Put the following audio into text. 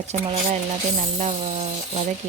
பச்சை மிளகா எல்லாத்தையும் நல்லா வதக்கி.